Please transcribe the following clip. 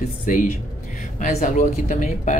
6. Mais alô aqui também para